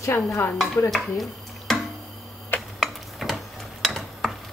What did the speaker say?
Kendi haline bırakayım.